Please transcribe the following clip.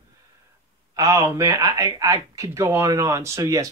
Oh man, I could go on and on. So yes,